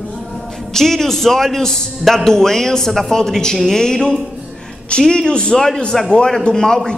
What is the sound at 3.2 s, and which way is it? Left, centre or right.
A man's voice, centre.